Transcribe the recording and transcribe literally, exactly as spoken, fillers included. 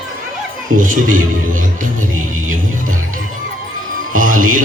వసుదేవుడు అద్దమరి యమున దాటి ఆ లీల.